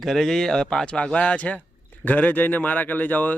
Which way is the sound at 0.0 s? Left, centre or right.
Centre.